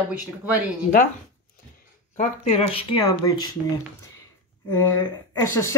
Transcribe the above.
Обычные, как варенье. Да, как пирожки обычные. СССР.